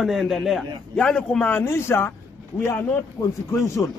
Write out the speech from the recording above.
Inaendelea, yaani kumaanisha we are not consequential.